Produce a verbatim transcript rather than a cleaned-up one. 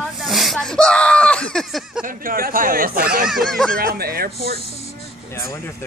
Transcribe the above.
Ten car pile That's why I said don't put these around the airport somewhere. Yeah, I wonder if they're.